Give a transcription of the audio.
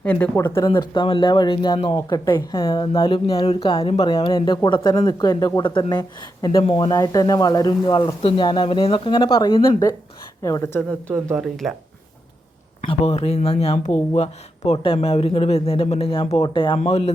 എന്റെ കൂടെ തന്നെ നിർത്താൻ വല്ല വഴിയും ഞാൻ നോക്കട്ടെ. എന്നാലും ഞാനൊരു കാര്യം പറയാം, അവൻ എന്റെ കൂടെ തന്നെ നിൽക്കും, എന്റെ കൂടെ തന്നെ എന്റെ മോനായിട്ട് തന്നെ വളർത്തും ഞാൻ അവനെ എന്നൊക്കെ ഇങ്ങനെ പറയുന്നുണ്ട്. എവിടെ ചെന്ന് എത്തുമോ എന്തോ അറിയില്ല. അപ്പോൾ പറയും, എന്നാൽ ഞാൻ പോവുക, പോട്ടെ അമ്മ, അവരിങ്ങോട്ട് വരുന്നതിന്റെ മുന്നേ ഞാൻ പോട്ടെ, അമ്മ.